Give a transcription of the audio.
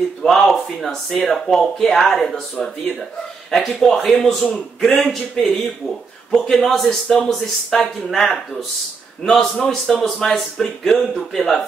Espiritual, financeira, qualquer área da sua vida, é que corremos um grande perigo, porque nós estamos estagnados, nós não estamos mais brigando pela